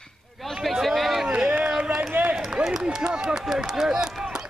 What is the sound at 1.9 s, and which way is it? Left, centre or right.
Run, right.